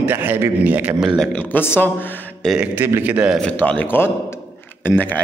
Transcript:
انت حاببني أكمل لك القصة اكتب لي كده في التعليقات انك.